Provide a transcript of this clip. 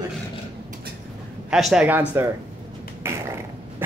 Hashtag Onster.